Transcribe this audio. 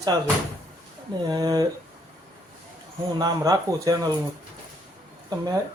વિચારજો અને હું નામ રાખું ચેનલનું તમે.